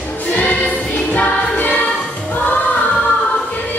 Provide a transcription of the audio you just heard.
Wszystkim dla mnie, o, kiedy